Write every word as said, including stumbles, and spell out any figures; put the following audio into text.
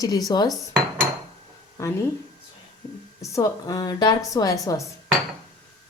Chilli sauce आणि saw dark soya sauce.